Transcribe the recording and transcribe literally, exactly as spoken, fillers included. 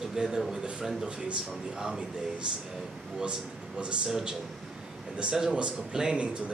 Together with a friend of his from the army days, uh, who was, was a surgeon. And the surgeon was complaining to the